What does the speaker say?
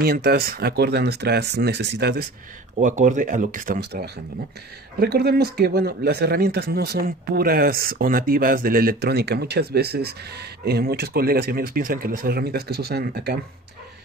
Herramientas acorde a nuestras necesidades o acorde a lo que estamos trabajando, ¿no? Recordemos que, bueno, las herramientas no son puras o nativas de la electrónica. Muchas veces muchos colegas y amigos piensan que las herramientas que se usan acá